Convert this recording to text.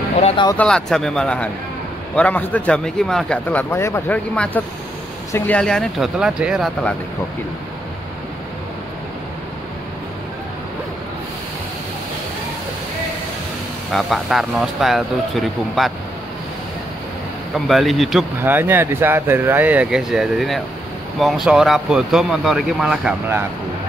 Ora tau telat jamnya malahan. Ora, maksudnya jam iki malah gak telat. Wayahe padahal iki macet. Sing liya-liyane do telat, dhek ora telat, gokil. Bapak Tarno Style 7004 kembali hidup hanya di saat hari raya ya guys ya. Jadi nek mongso ora bodo motor iki malah gak mlaku.